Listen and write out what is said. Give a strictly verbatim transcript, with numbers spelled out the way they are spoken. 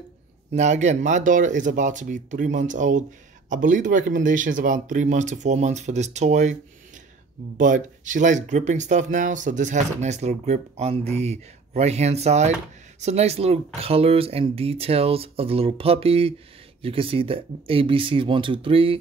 Now again, my daughter is about to be three months old. I believe the recommendation is about three months to four months for this toy, but she likes gripping stuff now, so this has a nice little grip on the right hand side. So nice little colors and details of the little puppy. You can see the A B C's one, two, three.